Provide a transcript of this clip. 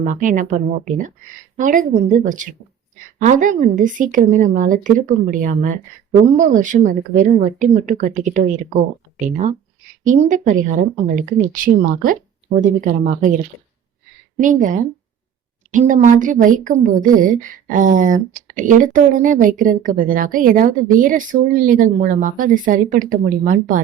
என்ன பண்ணுவோம் அப்படின்னா, அடகு வந்து வச்சிருப்போம். அதை வந்து சீக்கிரமே நம்மளால திருப்ப முடியாம ரொம்ப வருஷம் அதுக்கு வெறும் வட்டி மட்டும் கட்டிக்கிட்டும் இருக்கோம் அப்படின்னா, இந்த பரிகாரம் உங்களுக்கு நிச்சயமாக உதவிகரமாக இருக்கும். நீங்க இந்த மாதிரி வைக்கும்போது எடுத்த உடனே வைக்கிறதுக்கு பதிலாக ஏதாவது வேற சூழ்நிலைகள் மூலமாக அதை சரிப்படுத்த முடியுமான்னு பாருங்க.